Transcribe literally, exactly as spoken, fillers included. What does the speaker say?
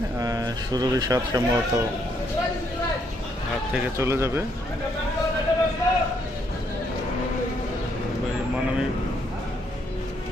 সুরভি সাত সম্ভবত হাট থেকে চলে যাবে। মনামি।